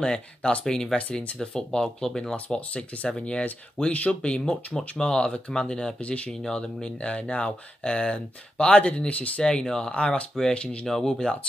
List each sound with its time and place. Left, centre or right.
0.0 s speech: left
2.3 s speech: left
9.4 s speech: centre
10.9 s speech: centre